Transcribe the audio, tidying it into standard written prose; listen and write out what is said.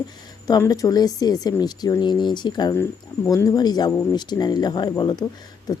তো আমরা চলে এসেছি, এসে মিষ্টিও নিয়ে নিয়েছি, কারণ বন্ধু বাড়ি যাবো, মিষ্টি না নিলে হয় বলো তো। তো।